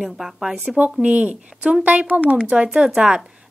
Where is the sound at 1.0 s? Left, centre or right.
Right.